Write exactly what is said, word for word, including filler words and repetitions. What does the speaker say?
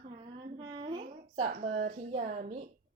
สมาธิยามิ